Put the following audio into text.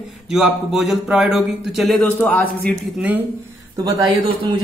जो आपको बहुत जल्द प्रोवाइड होगी। तो चलिए दोस्तों आज की सीट इतनी ही। तो बताइए दोस्तों मुझे।